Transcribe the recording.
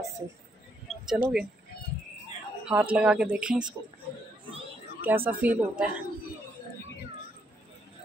से। चलोगे हाथ लगा के देखें इसको कैसा फील होता है।